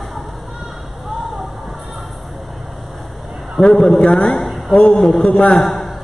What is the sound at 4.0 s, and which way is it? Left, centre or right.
Speech, left.